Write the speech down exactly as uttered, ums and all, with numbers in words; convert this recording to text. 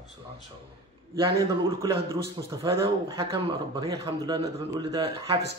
بسرعة ان شاء الله. يعني نقدر نقول كلها دروس مستفادة وحكم ربانية الحمد لله، نقدر نقول ده حافز.